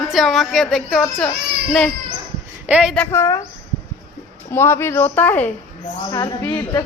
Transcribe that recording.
আমাকে দেখতে পাচ্ছ? নে, এই দেখো মহাবীর রোতা হে আর বীর।